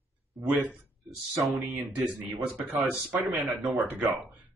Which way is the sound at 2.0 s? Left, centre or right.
Right.